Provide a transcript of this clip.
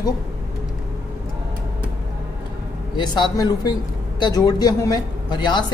को ये साथ में लूपिंग का जोड़ दिया हूँ मैं, और यहाँ से।